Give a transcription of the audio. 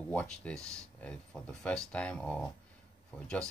Watch this for the first time or for just